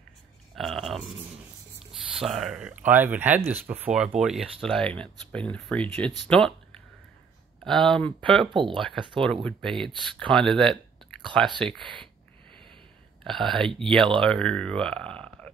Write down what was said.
So I haven't had this before. I bought it yesterday and it's been in the fridge. It's not purple like I thought it would be. It's kind of that classic yellow.